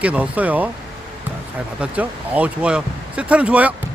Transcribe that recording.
넣었어요. 자, 잘 받았죠? 좋아요. 세타는 좋아요.